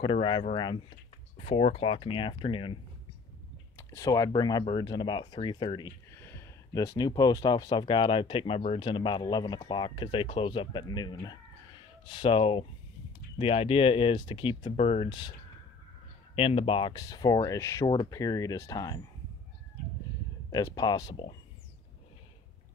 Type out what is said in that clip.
Would arrive around 4 o'clock in the afternoon. So I'd bring my birds in about 3:30. This new post office I've got, I take my birds in about 11 o'clock because they close up at noon. So the idea is to keep the birds in the box for as short a period of time as possible.